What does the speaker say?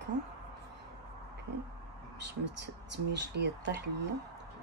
هكا باش ما تميش ليا طيح ليا.